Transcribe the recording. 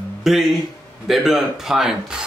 B, they've been playing.